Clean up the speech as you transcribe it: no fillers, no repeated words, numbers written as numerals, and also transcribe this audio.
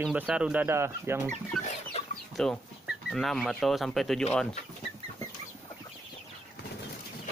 Besar udah ada yang tuh 6 atau sampai 7 ons.